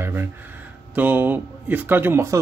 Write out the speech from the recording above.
हुए हैं। तो इसका जो मकसद।